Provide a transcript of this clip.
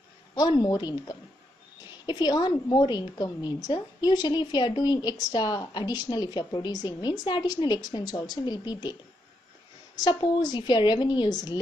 Earn more income. If you earn more income means, usually if you are doing extra additional, if you are producing means, the additional expense also will be there. Suppose if your revenue is